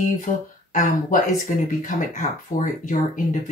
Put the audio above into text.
What is going to be coming up for your individual.